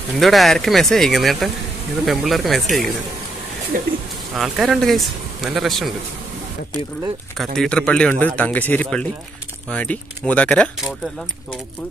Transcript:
എന്തോടെ ആരൊക്കെ മെസ്സേജ് അയക്കുന്നത് കേട്ടോ? ഇത് പെമ്പിള്ളേർക്ക് മെസ്സേജ് അയക്കുന്നത്. ആൾക്കാരുണ്ട് ഗൈസ്, നല്ല റഷുണ്ട്. കത്തീഡ്രൽ പള്ളിയുണ്ട്, തങ്കശ്ശേരി പള്ളി, വാടി, മൂതാക്കര.